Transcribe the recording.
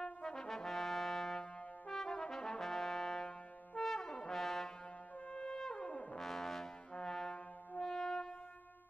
(no speech)